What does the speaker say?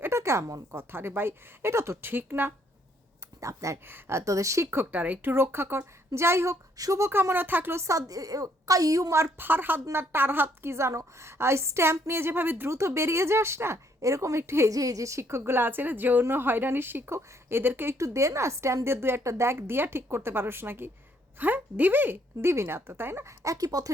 এটা কেমন কথা রে ভাই, এটা তো ঠিক না। আপনার তোদের শিক্ষকটারা একটু রক্ষা কর। যাই হোক, শুভকামনা থাকলো। কাইয়ুম আর ফারহাদ না টারহাদ কি জানো, স্ট্যাম্প নিয়ে যেভাবে দ্রুত বেরিয়ে যাস না, এরকম একটু এই যে শিক্ষকগুলো আছে না, যৌন হয়রানির শিক্ষক, এদেরকে একটু দে না স্ট্যাম্প দিয়ে দু একটা দেখ দিয়া ঠিক করতে পারোস নাকি। হ্যাঁ, দিবি? দিবি না তো, তাই না? একই পথে।